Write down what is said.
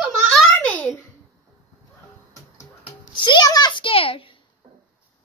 Put my arm in. See, I'm not scared.